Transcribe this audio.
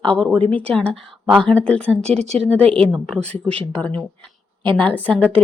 അവർ ഒരുമിച്ചാണ് വാഹനത്തിൽ സഞ്ചരിച്ചിരുന്നത് എന്നും പ്രോസിക്യൂഷൻ പറഞ്ഞു. എന്നാൽ സംഘത്തിലെ